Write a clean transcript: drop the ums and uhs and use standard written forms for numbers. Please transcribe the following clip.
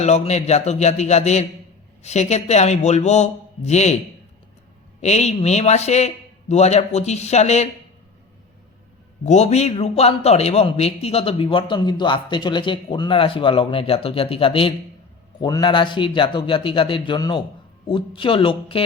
লগ্নের জাতক জাতিকাদের, সেক্ষেত্রে আমি বলবো যে এই মে মাসে 2025 সালের গভীর রূপান্তর এবং ব্যক্তিগত বিবর্তন কিন্তু আসতে চলেছে কন্যা রাশি বা লগ্নের জাতক জাতিকাদের। কন্যা রাশির জাতক জাতিকাদের জন্য উচ্চ লক্ষ্যের।